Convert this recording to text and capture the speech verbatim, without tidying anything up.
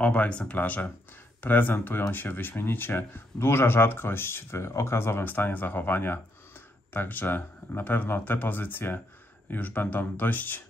Oba egzemplarze prezentują się wyśmienicie. Duża rzadkość w okazowym stanie zachowania. Także na pewno te pozycje już będą dość